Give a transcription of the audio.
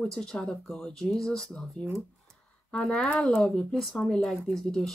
With you, child of God. Jesus love you and I love you. Please, family, like this video.